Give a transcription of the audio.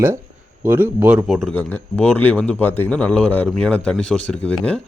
ஒரு போர் போட்டிருக்காங்க. போர்லேயே வந்து பார்த்தீங்கன்னா நல்ல ஒரு அருமையான தண்ணி சோர்ஸ் இருக்குதுங்க.